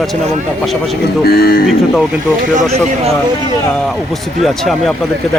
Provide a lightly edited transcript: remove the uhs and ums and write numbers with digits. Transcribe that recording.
আছেন এবং তার পাশাপাশি কিন্তু বিক্রেতাও কিন্তু প্রিয় দর্শক উপস্থিতি আছে। আমি আপনাদেরকে।